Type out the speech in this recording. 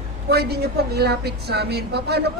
Pwede nyo pong ilapit sa amin. Paano po?